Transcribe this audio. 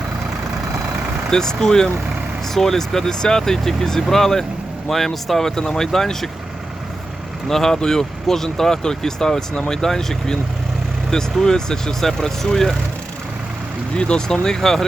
Тестуємо Соліс 50, тільки зібрали, маємо ставити на майданчик. Нагадую, кожен трактор, який ставиться на майданчик, він тестується, чи все працює. Від основних агрегатів.